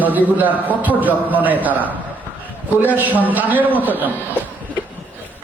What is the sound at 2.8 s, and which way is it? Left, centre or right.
A man's voice, right.